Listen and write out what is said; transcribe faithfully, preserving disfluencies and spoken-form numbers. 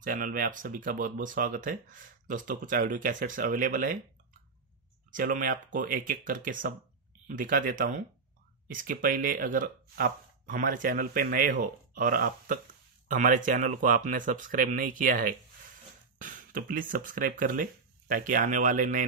Channel में आप सभी का बहुत बहुत स्वागत है। दोस्तों, कुछ audio cassettes available है। चलो मैं आपको एक एक करके सब दिखा देता हूँ। इसके पहले अगर आप हमारे चैनल पे नए हो और आप तक हमारे चैनल को आपने सब्सक्राइब नहीं किया है तो प्लीज़ सब्सक्राइब कर ले, ताकि आने वाले नए।